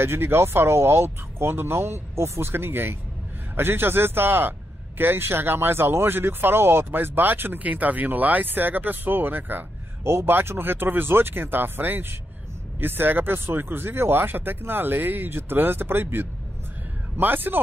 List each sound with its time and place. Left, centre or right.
0.0 s a man's voice: right
7.6 s speech: right
10.0 s a man's voice: right